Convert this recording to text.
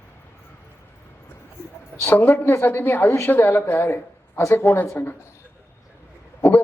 संघटनेसाठी मी आयुष्य द्यायला तयार आहे, असे कोण आहेत सांगा. उभे.